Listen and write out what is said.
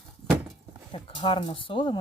Так гарно солимо.